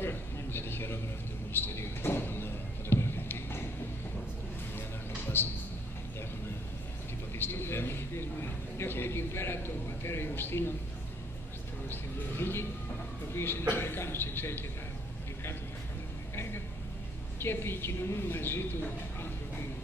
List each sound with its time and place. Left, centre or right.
0.0 s a sound: left
5.4 s a man's voice: left
7.3 s a man's voice: left
11.9 s a man's voice: left
17.4 s a woman's voice: left